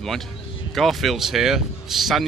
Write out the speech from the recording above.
Mind. Garfield's here. San.